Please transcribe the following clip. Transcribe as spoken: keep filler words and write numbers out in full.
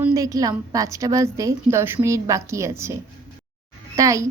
দেখলাম পাঁচটা বাজতে দশ মিনিট বাকি আছে, তাই।